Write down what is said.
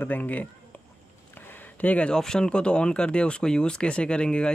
देंगे। ठीक है, ऑप्शन को तो ऑन कर दिया, उसको यूज़ कैसे करेंगे गाइस।